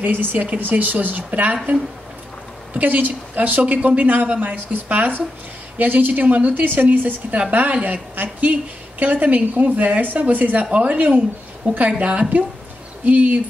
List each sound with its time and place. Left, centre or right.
0.0 s speech: right
10.6 s speech: right